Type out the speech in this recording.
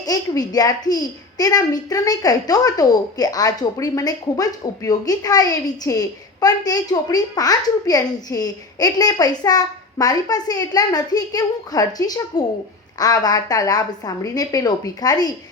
એક વિદ્યાર્થી તેના મિત્રને કહેતો હતો કે આ ચોપડી મને ખૂબ જ ઉપયોગી થાય એવી છે, પણ તે ચોપડી 5 રૂપિયાની છે, એટલે પૈસા મારી પાસે એટલા નથી કે હું ખર્ચી શકું. આ વાર્તાલાપ સાંભળીને પેલો ભિખારી